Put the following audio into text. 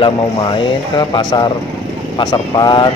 Mau main ke pasar Pan.